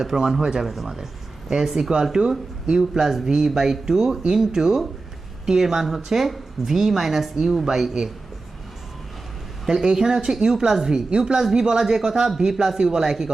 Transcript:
প্রমাণ হয়ে যাবে তোমাদের। S equal to U plus V by two into T এর মান হচ্ছে V minus U by A। তাহলে এইখানে হচ্ছে U plus V, U plus V বলা যে কথা, V plus you বলা একই।